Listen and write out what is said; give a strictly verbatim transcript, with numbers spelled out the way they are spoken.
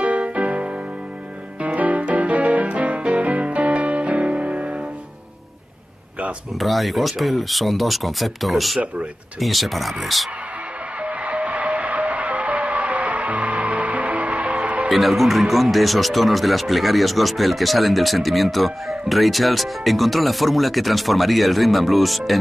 Ra y gospel son dos conceptos inseparables. En algún rincón de esos tonos de las plegarias gospel que salen del sentimiento, Ray Charles encontró la fórmula que transformaría el rhythm and blues en